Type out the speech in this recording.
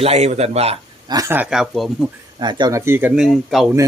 ไล่ว่าซั่นว่า ครับผมเจ้าหน้าที่ก็191